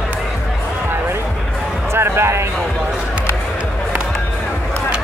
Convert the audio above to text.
All right, ready? It's at a bad angle, but.